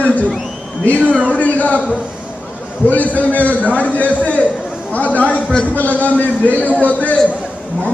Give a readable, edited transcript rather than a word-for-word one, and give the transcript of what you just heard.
నుంచి మీరు రౌడీలుగా పోలీసుల మీద దాడి చేస్తే ఆ దాడికి ప్రతిఫలంగా మీరు జైలుకు పోతే.